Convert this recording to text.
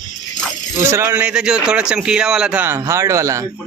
दूसरा वाला नहीं था, जो थोड़ा चमकीला वाला था, हार्ड वाला।